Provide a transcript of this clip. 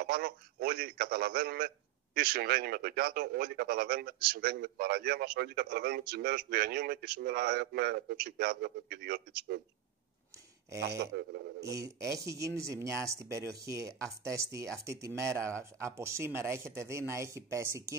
Παραπάνω. Όλοι καταλαβαίνουμε τι συμβαίνει με το Κιάτο, όλοι καταλαβαίνουμε τι συμβαίνει με την παραλία μας, όλοι καταλαβαίνουμε τις μέρες που διανύουμε και σήμερα έχουμε απόψε και αύριο από τη γιορτή της πόλης. Έχει γίνει ζημιά στην περιοχή αυτή τη μέρα, από σήμερα έχετε δει να έχει πέσει;